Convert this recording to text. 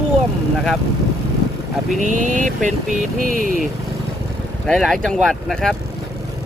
ท่วมนะครับ ปีนี้เป็นปีที่ หลาย ๆ จังหวัดนะครับ